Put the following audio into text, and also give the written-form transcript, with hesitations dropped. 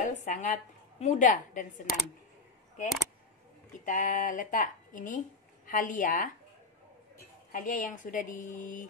Sangat mudah dan senang. Oke, kita letak ini halia yang sudah di.